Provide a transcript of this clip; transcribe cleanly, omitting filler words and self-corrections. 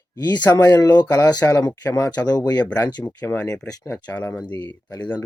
ఈ సమయంలో కళాశాల ముఖ్యమా, చదవబోయే బ్రాంచ్ ముఖ్యమా అనే ప్రశ్న చాలామంది తల్లిదండ్రులు.